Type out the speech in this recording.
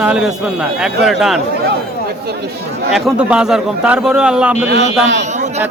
নাহলে বেচবেন না, একবারে ডান। এখন তো বাজার কম, তারপরেও আল্লাহ আপনাদের দাম।